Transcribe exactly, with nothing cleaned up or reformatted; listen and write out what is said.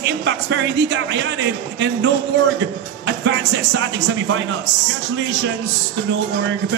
Impacts pero hindi kakayanin and No Org advances sa ating semifinals. Congratulations to No Org.